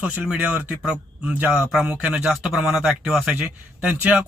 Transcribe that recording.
Social मीडियावरती प्रामुख्यानं जास्त प्रमाणात ॲक्टिव्ह असायचे. त्यांच्या.